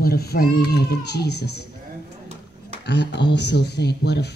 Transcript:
What a friend we have in Jesus. I also think what a